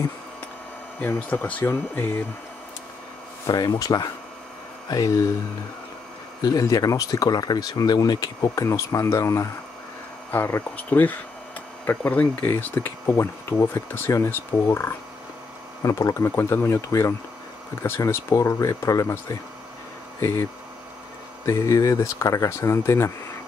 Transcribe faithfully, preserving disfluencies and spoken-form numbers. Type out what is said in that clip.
En esta ocasión eh, traemos la, el, el, el diagnóstico, la revisión de un equipo que nos mandaron a, a reconstruir. Recuerden que este equipo, bueno, tuvo afectaciones por, bueno, por lo que me cuenta el dueño, tuvieron afectaciones por eh, problemas de, eh, de, de descargas en antena.